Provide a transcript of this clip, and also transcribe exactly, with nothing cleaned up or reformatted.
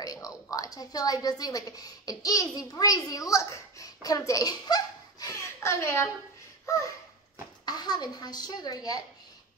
A lot. I feel like just doing like an easy breezy look kind of day. Okay, um, I haven't had sugar yet.